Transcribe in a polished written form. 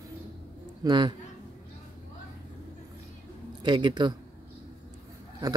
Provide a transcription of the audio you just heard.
Nah, kayak gitu. Atau